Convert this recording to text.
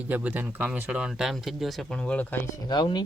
બીજા બધાને કામે ચડવાનો ટાઈમ થઈ ગયો છે, પણ વળ ખાય છે. રાવ નહીં.